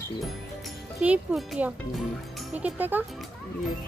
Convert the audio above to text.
3 फुटिया। ये कितने का? ये।